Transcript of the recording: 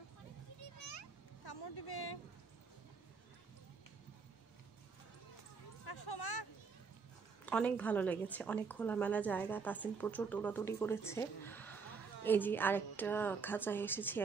কামড় দিবে। আসো মা। অনেক ভালো লেগেছে, অনেক খোলামেলা জায়গা। তাসিন প্রচুর দৌড়াদৌড়ি করেছে। এই যে আরেকটা খাঁচায় এসেছি।